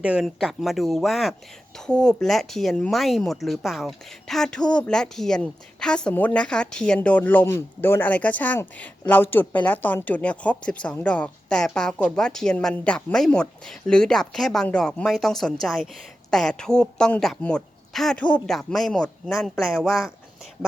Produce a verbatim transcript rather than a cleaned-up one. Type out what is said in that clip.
เดินกลับมาดูว่าธูปและเทียนไหม้หมดหรือเปล่า ถ้าธูปและเทียน ถ้าสมมตินะคะ เทียนโดนลม โดนอะไรก็ช่าง เราจุดไปแล้วตอนจุดเนี่ยครบ สิบสอง ดอก แต่ปรากฏว่าเทียนมันดับไม่หมด หรือดับแค่บางดอกไม่ต้องสนใจ แต่ธูปต้องดับหมด ถ้าธูปดับไม่หมด นั่นแปลว่า